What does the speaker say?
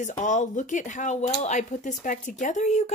Is all. Look at how well I put this back together, you guys.